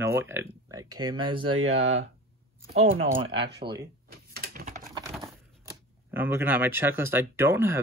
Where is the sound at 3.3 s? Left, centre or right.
Right.